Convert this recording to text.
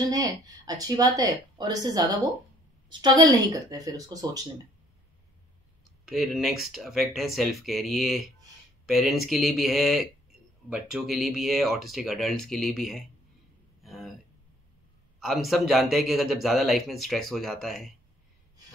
है, अच्छी बात है, और उससे ज़्यादा वो स्ट्रगल नहीं करते फिर उसको सोचने में। फिर नेक्स्ट अफेक्ट है सेल्फ केयर। ये पेरेंट्स के लिए भी है, बच्चों के लिए भी है, ऑटिस्टिक अडल्ट्स के लिए भी है। हम सब जानते हैं कि अगर जब ज़्यादा लाइफ में स्ट्रेस हो जाता है।